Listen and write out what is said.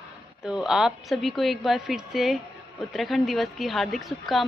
तो आप सभी को एक बार फिर से उत्तराखंड दिवस की हार्दिक शुभकामनाएं।